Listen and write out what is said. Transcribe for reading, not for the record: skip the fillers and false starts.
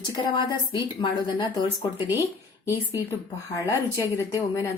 ರುಚಿಕರವಾದ ಸ್ವೀಟ್ ಮಾಡೋದನ್ನ ತೋರಿಸ್ಕೊಡ್ತೀನಿ. ಈ ಸ್ವೀಟ್ ಬಹಳ ರುಚಿಯಾಗಿರುತ್ತೆ. ಒಮ್ಮೆ.